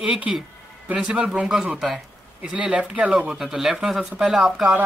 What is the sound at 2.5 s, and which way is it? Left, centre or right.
Speech, centre.